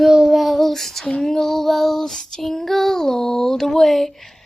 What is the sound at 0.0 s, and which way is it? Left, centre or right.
Child singing, centre.